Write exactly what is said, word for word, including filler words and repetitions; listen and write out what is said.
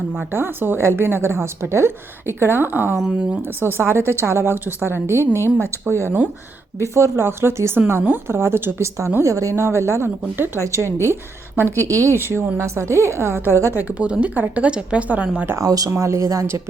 అనమాట. So LB Nagar hospital ఇక్కడ. ఆమ్, so sir అయితే చాలా బాగా చూస్తారండి. నేమ్ మర్చిపోయాను, బిఫోర్ వ్లాగ్స్లో తీసున్నాను, తర్వాత చూపిస్తాను. ఎవరైనా వెళ్ళాలనుకుంటే ట్రై చేయండి. మనకి ఏ ఇష్యూ ఉన్నా సరే ఆ, త్వరగా తగ్గిపోతుంది. కరెక్ట్గా చెప్పేస్తారనమాట, అవసరమా లేదా అని చెప్పి.